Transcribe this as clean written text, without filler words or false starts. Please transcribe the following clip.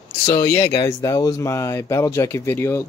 So yeah, guys, that was my Battle Jacket video.